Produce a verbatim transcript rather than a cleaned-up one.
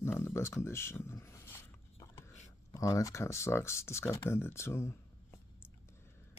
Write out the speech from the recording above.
Not in the best condition. Oh, that kinda sucks. This got bended too.